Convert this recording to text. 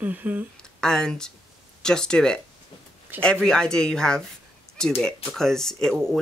And just do it. Every idea you have, do it, because it will all